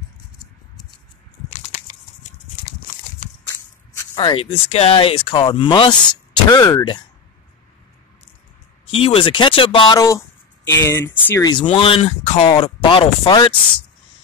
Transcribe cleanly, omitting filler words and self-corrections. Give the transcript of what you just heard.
Alright, this guy is called Musturd. He was a ketchup bottle in Series 1 called Bottle Farts.